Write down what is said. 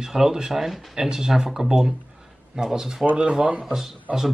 Groter zijn en ze zijn van carbon. Nou, wat is het voordeel ervan? Als er